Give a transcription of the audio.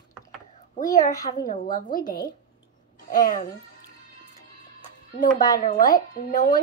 We are having a lovely day, and no matter what, no one.